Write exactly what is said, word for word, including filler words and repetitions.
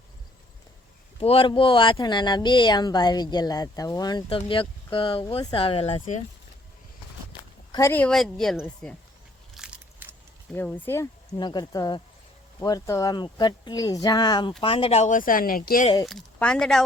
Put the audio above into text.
પોર બહુ આથણાના બે આંબા આવી ગયેલા હતા. વણ તો બે ઓછા આવેલા છે, ખરી વધ ગયેલું છે એવું છે. નકર તો પોર તો આમ કટલી જામ, પાંદડા ઓછા ને કે પાંદડા.